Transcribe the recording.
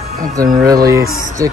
Nothing really sticking.